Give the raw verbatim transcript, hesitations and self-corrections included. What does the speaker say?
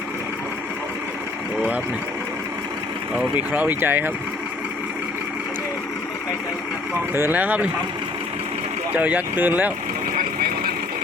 ดูครับนี่ เราวิเคราะห์วิจัยครับ ตื่นแล้วครับนี่ เจ้ายักษ์ตื่นแล้ว